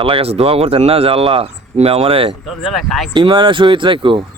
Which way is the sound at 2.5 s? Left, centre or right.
Centre.